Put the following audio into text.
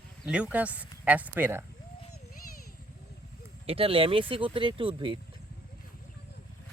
লিউকাস অ্যাসপেরা, এটা ল্যামিয়েসি গোত্রের একটি উদ্ভিদ।